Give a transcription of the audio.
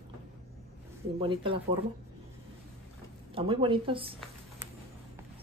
Bien bonita la forma. Están muy bonitos.